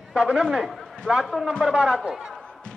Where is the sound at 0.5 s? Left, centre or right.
Centre.